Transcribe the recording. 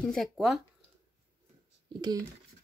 흰색과 이게.